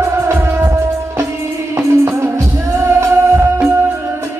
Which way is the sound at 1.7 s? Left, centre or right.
Right.